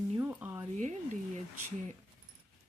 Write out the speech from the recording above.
Anuradha.